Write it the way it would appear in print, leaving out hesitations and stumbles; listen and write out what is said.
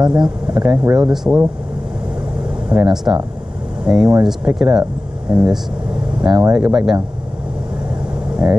Down. Okay, reel just a little. Okay, now stop. And you want to just pick it up and just now let it go back down. There.